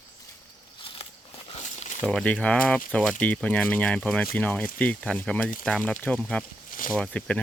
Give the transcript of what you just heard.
สวัสดีครับ สวัสดีพ่อใหญ่แม่ใหญ่พ่อแม่พี่น้อง FC ท่านเข้ามาติดตามรับชมครับเพราะว่าสิเป็น